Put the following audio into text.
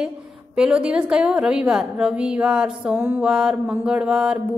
પહેલો દિવસ કયો? રવિવાર. રવિવાર, સોમવાર, મંગળવાર.